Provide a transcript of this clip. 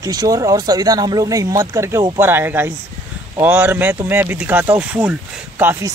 किशोर और संविधान हम लोग ने हिम्मत करके ऊपर आए गाइस। और मैं तुम्हें अभी दिखाता हूँ फूल, काफ़ी।